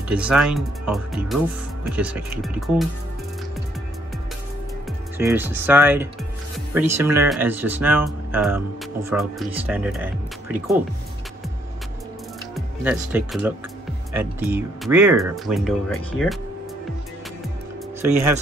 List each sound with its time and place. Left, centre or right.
0.1 s speech: centre
5.1 s speech: centre
12.5 s speech: centre
18.0 s speech: centre